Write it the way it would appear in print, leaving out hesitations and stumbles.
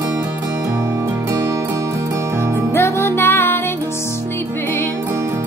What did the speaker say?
Another night and you're sleeping.